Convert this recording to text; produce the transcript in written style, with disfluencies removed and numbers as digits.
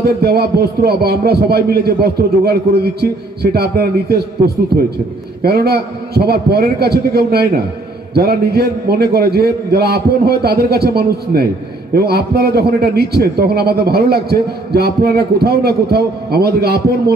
দেওয়া বস্ত্র বা আমরা সবাই মিলে যে বস্ত্র জোগাড় করে দিচ্ছি সেটা আপনারা নিতে প্রস্তুত হয়েছেন। কেননা সবার পরের কাছে তো কেউ নেয় না, যারা নিজের মনে করে যে যারা আপন হয় তাদের কাছে মানুষ নেয়। এবং আপনারা যখন এটা নিচ্ছেন তখন আমাদের ভালো লাগছে যে আপনারা কোথাও না কোথাও আমাদেরকে আপন।